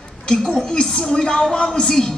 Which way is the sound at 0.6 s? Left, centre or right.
Centre.